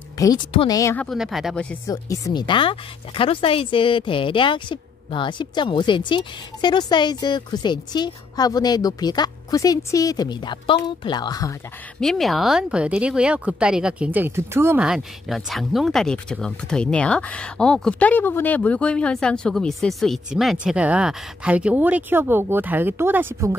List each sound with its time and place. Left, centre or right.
0.2 s speech: centre
1.9 s speech: centre
12.0 s speech: centre